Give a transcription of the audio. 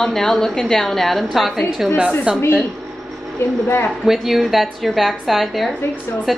Now looking down at him, talking to him about something. Me in the back. With you, that's your backside there? I think so.